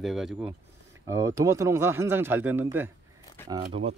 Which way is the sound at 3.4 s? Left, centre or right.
Centre.